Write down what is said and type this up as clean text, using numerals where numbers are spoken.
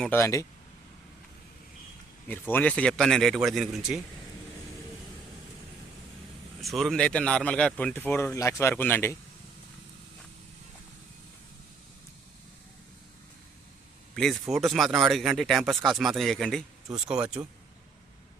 ఉంటుందండి. మీరు ఫోన్ చేస్తే చెప్తాను నేను రేటు కూడా దీని గురించి. షోరూమ్ది అయితే నార్మల్గా 24 ల్యాక్స్ వరకు ఉందండి. ప్లీజ్ ఫొటోస్ మాత్రం అడగకండి, టైంపాస్ కాల్స్ మాత్రం చేయకండి. చూసుకోవచ్చు.